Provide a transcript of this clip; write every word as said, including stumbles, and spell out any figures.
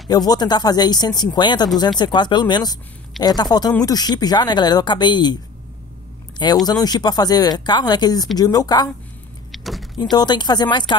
Eu vou tentar fazer aí cento e cinquenta, duzentos C quatro pelo menos. É, tá faltando muito chip já, né, galera? Eu acabei é, usando um chip pra fazer carro, né? Que eles pediram meu carro. Então eu tenho que fazer mais carro.